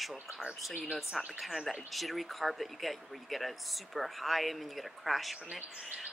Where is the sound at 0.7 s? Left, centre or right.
Centre.